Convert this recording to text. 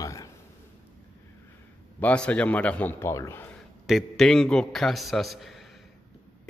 Vas a llamar a Juan Pablo. Te tengo casas.